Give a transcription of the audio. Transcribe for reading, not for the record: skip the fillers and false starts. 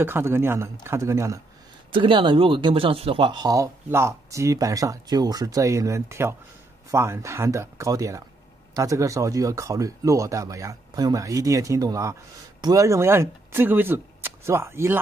看这个量能，看这个量能，这个量能如果跟不上去的话，好，那基本上就是这一轮跳反弹的高点了。那这个时候就要考虑落袋为安，朋友们一定要听懂了啊！不要认为这个位置是吧，一拉。